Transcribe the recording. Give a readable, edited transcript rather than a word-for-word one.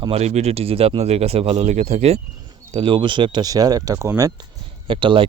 আমার এই ভিডিওটি যদি আপনাদের কাছে ভালো লেগে থাকে তাহলে অবশ্যই একটা শেয়ার, একটা কমেন্ট, একটা লাইক।